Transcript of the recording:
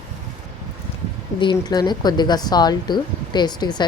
దీంట్లోనే కొద్దిగా సాల్ట్, టేస్ట్కి.